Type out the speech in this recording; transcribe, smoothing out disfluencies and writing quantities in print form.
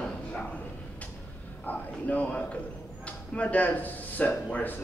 No. You know what? 'Cause my dad's set worse.